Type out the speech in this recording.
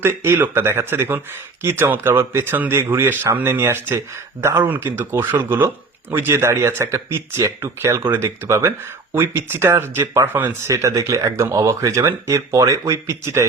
এই লোকটা দেখাচ্ছে, দেখুন কি চমৎকার, আবার পেছন দিয়ে ঘুরিয়ে সামনে নিয়ে আসছে। দারুণ কিন্তু কৌশলগুলো। ওই যে দাঁড়িয়ে আছে একটা পিচ্চি, একটু খেয়াল করে দেখতে পাবেন, ওই পিচ্চিটার যে পারফরমেন্স সেটা দেখলে একদম অবাক হয়ে যাবেন। এরপরে ওই পিচ্চিটা।